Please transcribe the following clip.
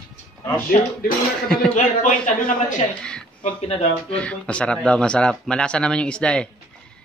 Di mo na kadala yung 12 point, ano naman siya eh. Pag pinadaw, 12 point. Masarap daw, masarap. Malasa naman yung isda eh.